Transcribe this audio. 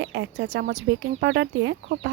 1 চা চামচ baking powder দিয়ে খুব